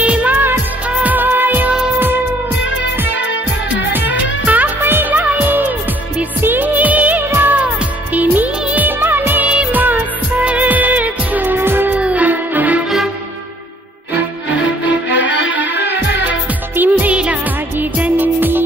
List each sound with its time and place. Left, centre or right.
0.0 s music: right
0.8 s music of bollywood: right
4.5 s music: right
7.4 s music of bollywood: right
10.4 s music: right
12.0 s music: right
16.3 s music: right